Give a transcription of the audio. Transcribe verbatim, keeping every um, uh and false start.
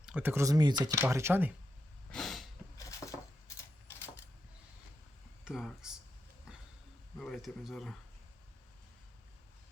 Я так розумію, це типа гречаний. Так. Давайте ми зараз.